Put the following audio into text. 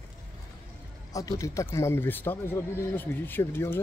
A tutaj taką mamy wystawę zrobili już, widzicie, w Diorze.